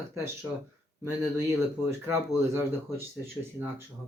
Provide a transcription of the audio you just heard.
Те, що ми не доїли, повишкрабували, завжди хочеться щось інакшого.